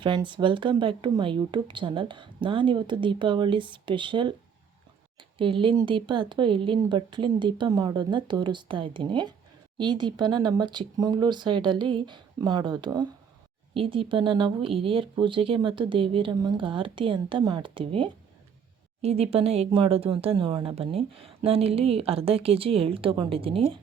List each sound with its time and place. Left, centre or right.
0.0 s speech: centre
5.4 s speech: right